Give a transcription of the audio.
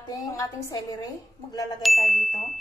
Ang ating celery, maglalagay tayo dito.